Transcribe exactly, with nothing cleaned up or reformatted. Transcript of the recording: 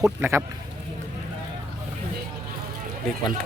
พุธนะครับ เลขวันพุธ